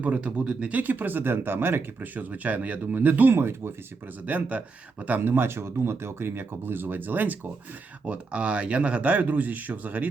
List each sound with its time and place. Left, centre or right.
0.0 s speech: right
3.3 s speech: right
4.3 s speech: right